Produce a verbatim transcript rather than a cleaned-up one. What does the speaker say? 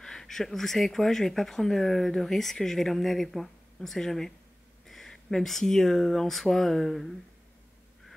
Je, vous savez quoi? Je vais pas prendre de, de risque, je vais l'emmener avec moi. On sait jamais. Même si euh, en soi, euh,